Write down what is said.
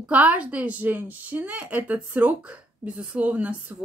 У каждой женщины этот срок, безусловно, свой.